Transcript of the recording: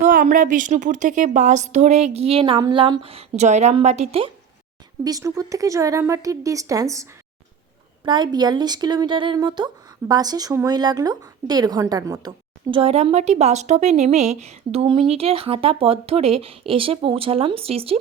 তো আমরা বিষ্ণুপুর থেকে বাস ধরে গিয়ে নামলাম জয়রামবাটিতে। বিষ্ণুপুর থেকে জয়রামবাটির ডিস্ট্যান্স প্রায় 42 কিলোমিটারের মতো। বাসে সময় লাগলো 1.5 ঘন্টার মতো। জয়রামবাটি বাস স্টপে নেমে 2 মিনিটের হাঁটা পথ ধরে এসে পৌঁছালাম শ্রী শ্রী।